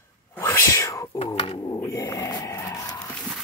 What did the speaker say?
Ooh, yeah.